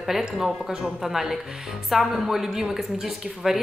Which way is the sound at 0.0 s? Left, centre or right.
Centre.